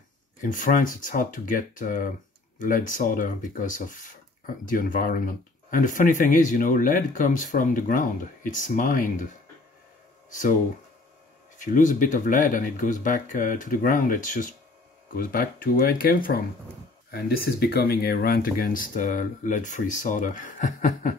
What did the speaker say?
In France, it's hard to get lead solder because of the environment. And the funny thing is, you know, lead comes from the ground. It's mined. So if you lose a bit of lead and it goes back to the ground, it just goes back to where it came from. And this is becoming a rant against lead-free solder.